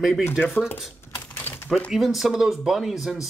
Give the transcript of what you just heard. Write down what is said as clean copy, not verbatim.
May be different, but even some of those bunnies in